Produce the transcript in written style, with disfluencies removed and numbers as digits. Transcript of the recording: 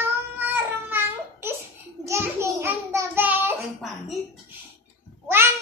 More monkeys jumping on the bed. Ang pangit. One.